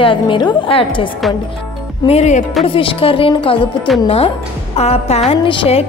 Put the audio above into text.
అది మీరు యాడ్ చేసుకోండి. మీరు ఎప్పుడు ఫిష్ కర్రీని కదుపుతున్నా ఆ ప్యాన్ని షేక్